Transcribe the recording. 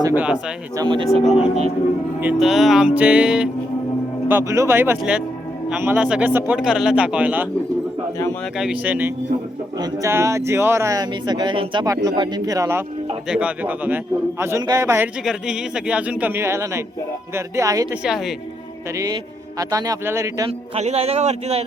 सगळं असं आहे, ह्याच्यामध्ये सगळं आत आहे. इथं आमचे बबलू भाई बसल्यात, आम्हाला सगळं सपोर्ट करायला दाखवायला, त्यामुळे काही विषय नाही. ह्यांच्या जीवावर आहे आम्ही सगळं, ह्यांच्या पाटणोपाठी फिरायला. देखा बेका बघाय. अजून काय बाहेरची गर्दी ही सगळी अजून कमी व्हायला नाही, गर्दी आहे तशी आहे तरी. आता आणि आपल्याला रिटर्न खाली जायचं का वरती जायचं?